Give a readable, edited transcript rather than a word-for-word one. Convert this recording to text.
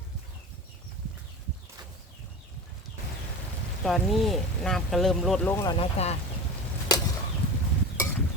ตอนนี้น้ำก็เริ่มลดลงแล้วนะจ้า